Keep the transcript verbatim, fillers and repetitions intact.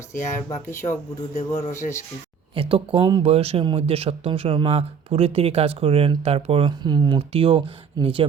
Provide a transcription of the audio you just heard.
আর বাকি সব গুরুদেবর অশেষ কৃপা। এত কম বয়সের মধ্যে সত্যম শর্মা পুরোহিতের কাজ করেন, তারপর মূর্তিও নিজে।